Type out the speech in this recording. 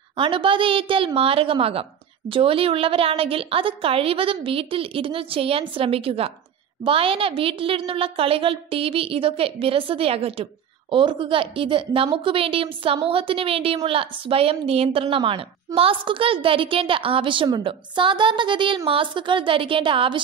അണുബാധയേറ്റാൽ മാരകമാകാം. ജോലിയുള്ളവരാണെങ്കിൽ അത് കഴിവതും വീട്ടിൽ ഇരുന്നു ചെയ്യാൻ ശ്രമിക്കുക. വായന, വീട്ടിലിരുന്നുള്ള കളികൾ, TV ഇതൊക്കെ വിരസതയകറ്റും. ഓർക്കുക, ഇത് നമുക്ക് വേണ്ടിയും സമൂഹത്തിനു വേണ്ടിയുമുള്ള സ്വയം നിയന്ത്രണമാണ്. മാസ്കുകൾ ധരിക്കേണ്ട ആവശ്യമുണ്ടോ? സാധാരണഗതിയിൽ മാസ്കുകൾ ധരിക്കേണ്ട ആവശ്യം.